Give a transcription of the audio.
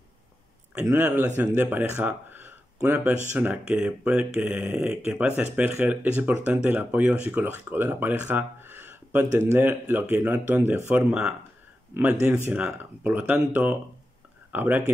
En una relación de pareja con una persona que padece Asperger, es importante el apoyo psicológico de la pareja para entender lo que no actúan de forma malintencionada. Por lo tanto, habrá que